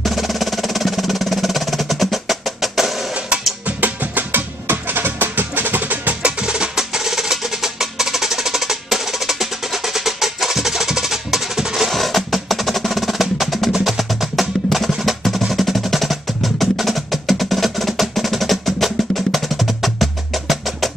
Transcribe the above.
(no speech)